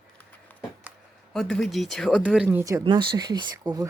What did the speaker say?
Одведіть, одверніть від наших військових.